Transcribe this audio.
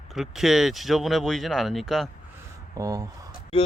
그렇게 지저분해 보이진 않으니까.